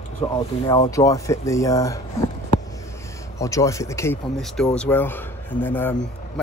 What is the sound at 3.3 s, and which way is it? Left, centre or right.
Speech, centre.